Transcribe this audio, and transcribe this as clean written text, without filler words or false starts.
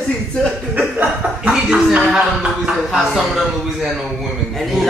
He just saying how some of them Louisiana women. And then